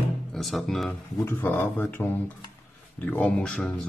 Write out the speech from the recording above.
Es hat eine gute Verarbeitung. Die Ohrmuscheln